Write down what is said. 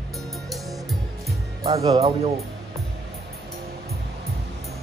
3G audio.